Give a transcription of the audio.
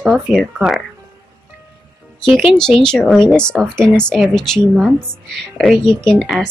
Of your car. You can change your oil as often as every 3 months, or you can ask